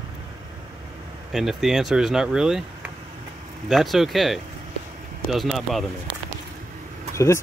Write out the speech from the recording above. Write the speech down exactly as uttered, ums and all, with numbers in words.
And if the answer is not really, that's okay. Does not bother me. So this